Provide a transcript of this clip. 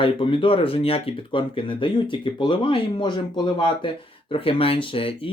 І помідори вже ніякі підкормки не дають, тільки поливаємо, можемо поливати трохи менше. І